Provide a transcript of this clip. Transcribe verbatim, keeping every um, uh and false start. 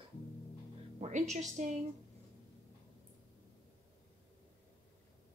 More interesting.